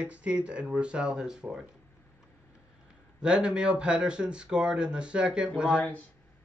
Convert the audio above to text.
16th and Roussel his fourth. Then Emil Pettersson scored in the second with Lions.